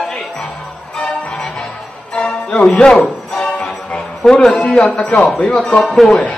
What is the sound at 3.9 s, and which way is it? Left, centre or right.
Music, centre.